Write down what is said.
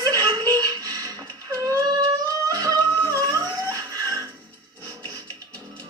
Is it happening?